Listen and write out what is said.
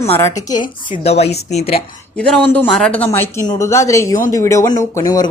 ಮಾರಾಟಕ್ಕೆ ಸಿದ್ಧವಾಗಿ ಸ್ನೇಹಿತರೆ. ಇದರ ಒಂದು ಮಾರಾಟದ ಮಾಹಿತಿ ನೋಡುವುದಾದರೆ ಈ ಒಂದು ವಿಡಿಯೋವನ್ನು ಕೊನೆವರೆಗೂ.